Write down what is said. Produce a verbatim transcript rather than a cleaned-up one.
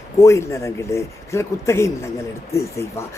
கோயில் நிலங்கள், சில குத்தகை நிலங்கள் எடுத்து செய்வான்.